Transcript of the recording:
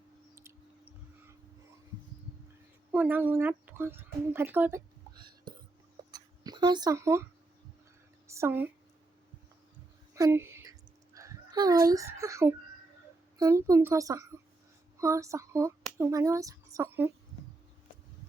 วนานุนัท พ.ศ. 1900 พ.ศ. 2526 น้องคุณ คศ. พ.ศ. 2532